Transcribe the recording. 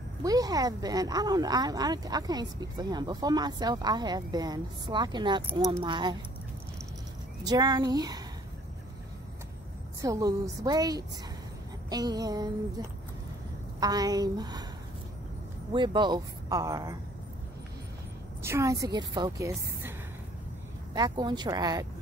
We have been, I don't know, I can't speak for him, but for myself, I have been slacking up on my journey to lose weight, and we both are trying to get focused, back on track.